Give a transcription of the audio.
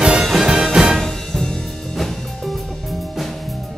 (no speech)